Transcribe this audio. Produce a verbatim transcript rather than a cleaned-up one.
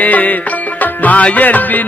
মায়ের।